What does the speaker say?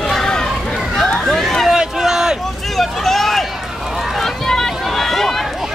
出来！出来！出来！